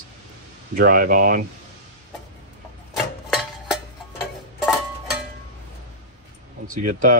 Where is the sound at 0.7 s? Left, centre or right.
Right.